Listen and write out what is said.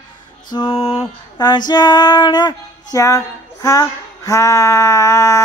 树大笑了笑哈哈。